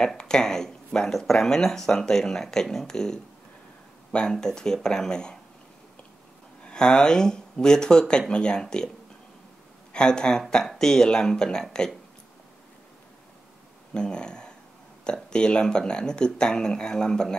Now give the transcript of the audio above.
កាយបានតែ5ឯណាសន្តិរណកិច្ចហ្នឹងគឺបានតែទ្វា5ឯងហើយវាធ្វើកិច្ចមួយយ៉ាងទៀតហៅថាតទាលំបនកិច្ចហ្នឹងតទាលំបនៈនេះគឺតាំងនឹងអាលំបនៈ។